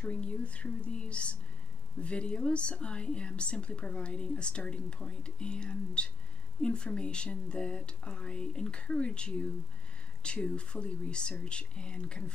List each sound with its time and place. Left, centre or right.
0.0 s speech: left